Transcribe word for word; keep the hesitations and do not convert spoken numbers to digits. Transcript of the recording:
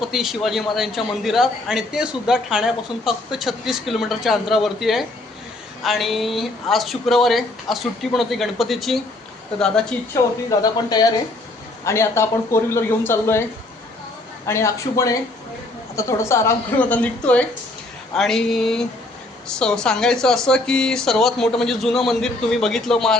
छत्रपती शिवाजी महाराजांच्या मंदिरात आणि ते सुद्धा ठाण्यापासून फक्त छत्तीस किलोमीटरच्या अंतरावरती आहे. आणि आज शुक्रवार आहे, आज सुट्टी पण होती गणपतीची, तर दादाची इच्छा होती, दादा पण तयार आहे. आणि आता आपण फोर व्हीलर घेऊन चाललो आहे आणि अक्षू पण आहे. आता थोडासा आराम करून आता निघतो आहे. आणि स सांगायचं असं की सर्वात मोठं म्हणजे जुनं मंदिर तुम्ही बघितलं. महाराष्ट्र.